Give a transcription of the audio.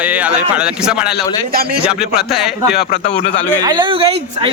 हे आता हे फाडायला, किस्सा फाडायला लावलंय. जी आपली प्रथा आहे, ती प्रथा पूर्ण चालू केली. I love you guys.